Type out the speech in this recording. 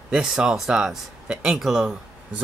This all stars the Ankylosaurus.